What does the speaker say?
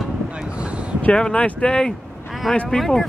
Did you have a nice day? Nice people?